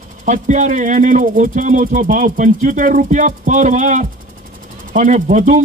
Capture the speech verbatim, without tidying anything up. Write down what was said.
અત્યારે એનો ઓછામાં ઓછો ભાવ પંચોતેર રૂપિયા પર વાર અને વધુ.